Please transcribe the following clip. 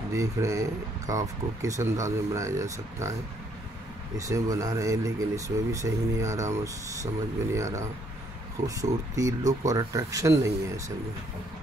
देख रहे हैं काफ को किस अंदाज में बनाया जा सकता है, इसे बना रहे हैं, लेकिन इसमें भी सही नहीं आ रहा, समझ में नहीं आ रहा। खूबसूरती, लुक और अट्रैक्शन नहीं है असल में।